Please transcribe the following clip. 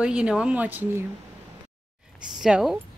You know I'm watching you. So,